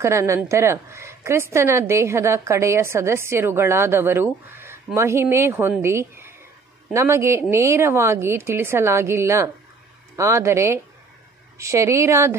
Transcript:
ನಂತರ ಕ್ರಿಸ್ತನ ದೇಹದ ಕಡೆಯ ಸದಸ್ಯರುಗಳಾದವರು ಮಹಿಮೆ ಹೊಂದಿ ನಮಗೆ ನೇರವಾಗಿ ತಿಳಿಸಲಾಗಿಲ್ಲ. ಆದರೆ.